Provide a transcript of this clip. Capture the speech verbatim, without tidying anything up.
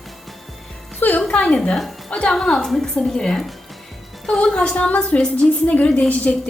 Suyum kaynadı. Ocağımın altını kısabilirim. Tavuğun haşlanma süresi cinsine göre değişecektir.